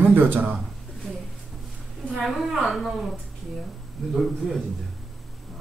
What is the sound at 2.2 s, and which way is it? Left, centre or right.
Speech, centre.